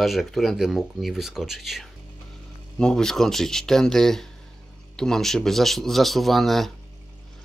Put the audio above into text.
Którędy mógł mi wyskoczyć. Mógł wyskoczyć tędy. Tu mam szyby zasuwane.